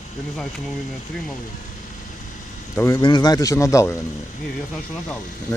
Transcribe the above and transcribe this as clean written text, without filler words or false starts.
Я не знаю, чому ви не отримали. Та ви не знаєте, що надали мені. Ні, я знаю, що надали.